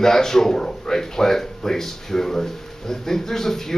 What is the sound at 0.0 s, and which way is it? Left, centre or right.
Speech, centre.